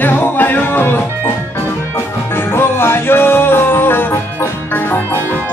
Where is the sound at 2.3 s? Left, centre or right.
Left.